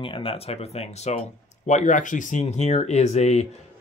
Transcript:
And that type of thing. So what you're actually seeing here is a